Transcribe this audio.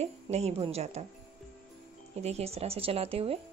नहीं भुन जाता। ये देखिए, इस तरह से चलाते हुए।